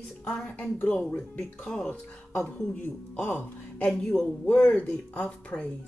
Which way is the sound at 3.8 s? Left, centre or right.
Centre.